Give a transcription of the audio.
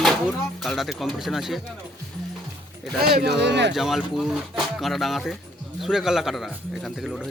কাল রাতে কম্পিটিশন আছে। এটা ছিল জামালপুর কাঁটাডাঙ্গাতে, সুরেকাল্লা কাঁটাডাঙ্গা, এখান থেকে লোড।